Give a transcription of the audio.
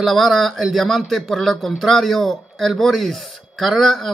La vara, el diamante, por lo contrario, el Boris. Carrera.